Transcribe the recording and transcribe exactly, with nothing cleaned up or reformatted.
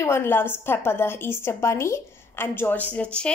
Everyone loves Peppa the Easter Bunny and George the Chick.